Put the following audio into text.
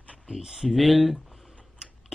Et civil.